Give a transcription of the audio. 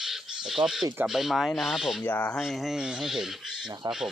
แล้วก็ปิดกับใบไม้นะครับผมอย่าให้เห็นนะครับผม